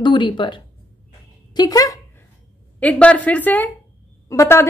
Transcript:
दूरी पर। ठीक है, एक बार फिर से बता।